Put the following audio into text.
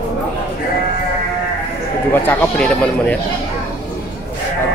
Ini juga cakep nih teman-teman ya.